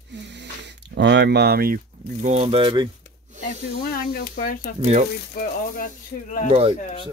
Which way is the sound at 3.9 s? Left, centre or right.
Left.